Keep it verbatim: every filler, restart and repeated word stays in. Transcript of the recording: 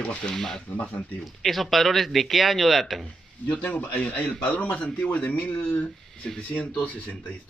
Hasta el más, el más antiguo. ¿Esos padrones de qué año datan? Yo tengo, el padrón más antiguo es de mil setecientos sesenta y